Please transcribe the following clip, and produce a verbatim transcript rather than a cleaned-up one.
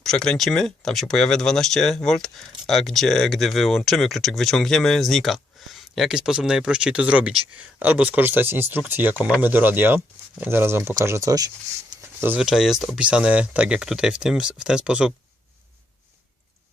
Przekręcimy, tam się pojawia dwanaście woltów, a gdzie gdy wyłączymy kluczyk, wyciągniemy, znika. W jaki sposób najprościej to zrobić? Albo skorzystać z instrukcji, jaką mamy do radia. Zaraz Wam pokażę coś. Zazwyczaj jest opisane tak jak tutaj w tym, w ten sposób.